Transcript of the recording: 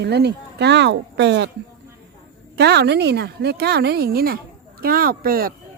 เห็นแล้วนี่ 989นั่นนี่นะเลข9นั่นอย่างนี้นะ98